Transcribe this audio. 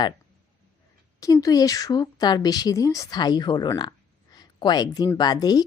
কিন্তু এ সুখ তার বেশি দিন স্থায়ী হল না। কয়েকদিন বাদেই।